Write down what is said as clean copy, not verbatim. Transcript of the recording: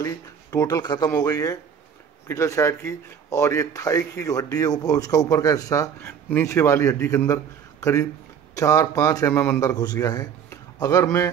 Total ख़त्म हो गई है मीडियल साइड की, और ये थाई की जो हड्डी है ऊपर, उसका ऊपर का हिस्सा नीचे वाली हड्डी के अंदर करीब 4-5 mm अंदर घुस गया है। अगर मैं